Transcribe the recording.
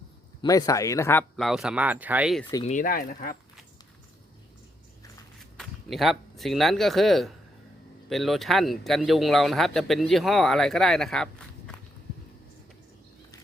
ไม่ใสนะครับ เราสามารถใช้สิ่งนี้ได้นะครับ นี่ครับ สิ่งนั้นก็คือ เป็นโลชั่นกันยุงเรานะครับ จะเป็นยี่ห้ออะไรก็ได้นะครับ